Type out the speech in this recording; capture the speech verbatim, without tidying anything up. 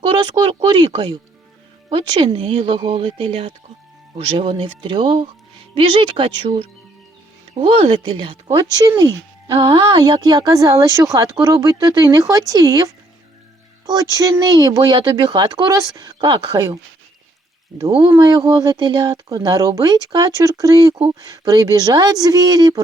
Розкурікаю. Очинило голе телятко. Уже вони втрьох. Біжить качур. Голе телятко, очини. А, як я казала, що хатку робить, то ти не хотів. Очини, бо я тобі хатку розкакхаю. Думає голе телятко, наробить качур крику, прибіжать звірі.